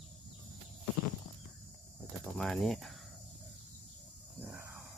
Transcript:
ก็จะประมาณนี้